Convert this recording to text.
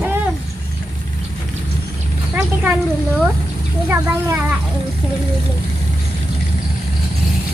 Matikan dulu. Kita coba nyalain sendiri.